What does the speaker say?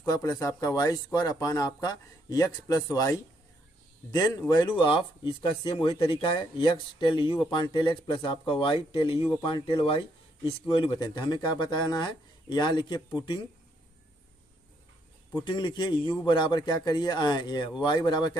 Square plus आपका Y square upon आपका x plus y, then value of, इसका same वही तरीका है, x del u upon del x plus आपका y del u upon del y, इसकी value बताएं। तो हमें क्या बताना है, यहाँ लिखिए पुटिंग लिखिए u बराबर क्या करिए, y बराबर क्या।